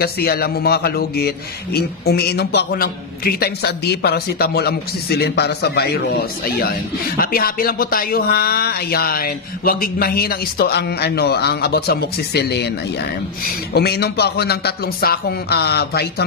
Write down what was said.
Kasi alam mo mga kalugit, umiinom po ako ng 3 times a day paracetamol, amoxicillin para sa virus. Ayan. Happy-happy lang po tayo ha. Ayan. Huwag digmahin ang about sa amoxicillin. Ayan. Umiinom po ako ng 3 sakong vitamin.